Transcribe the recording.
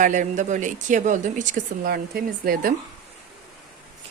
Biberlerimi de böyle ikiye böldüm. İç kısımlarını temizledim.